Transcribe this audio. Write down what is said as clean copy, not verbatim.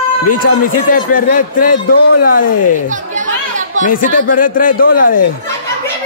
Bicha, me hiciste perder $3. Me hiciste perder $3.